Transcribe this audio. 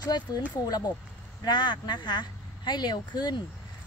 ช่วยฟื้นฟูระบบรากนะคะ ให้เร็วขึ้น